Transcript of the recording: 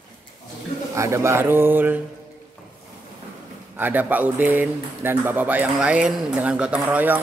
Ada Bahrul, ada Pak Udin dan bapak-bapak yang lain dengan gotong royong.